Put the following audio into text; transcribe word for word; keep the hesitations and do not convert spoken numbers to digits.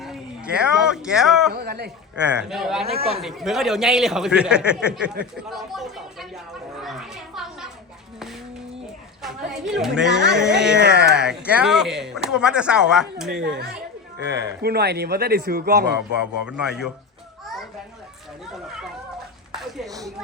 แก้วแก้ว เออ แม่ว่าในกล้องดิเหมือนเขาเดี๋ยวใหญ่เลยของคือ นี่แก้วมันคือประมาณจะเศร้าวะ นี่ เออ ผู้หน่อยนี่มันได้สู่กล้อง บ่บ่บ่มันน้อยอยู่